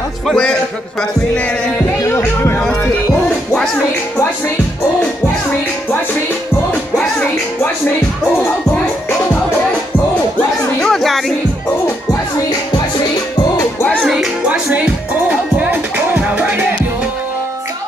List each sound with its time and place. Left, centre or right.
7.0 s music: centre
10.8 s music: centre
14.0 s music: centre; by 16.7 s right